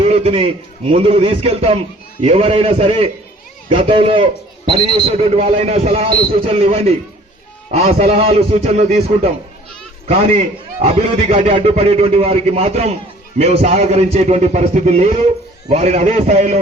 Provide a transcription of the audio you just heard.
అభివృద్ధిని ముందుకు తీసుకెళ్తాం. ఎవరైనా సరే గతంలో పనిచేసినటువంటి వాళ్ళైనా సలహాలు సూచనలు ఇవ్వండి, ఆ సలహాలు సూచనలు తీసుకుంటాం. కానీ అభివృద్ధికి అడ్డుపడేటువంటి వారికి మాత్రం మేము సహకరించేటువంటి పరిస్థితి లేదు. వారిని అదే స్థాయిలో.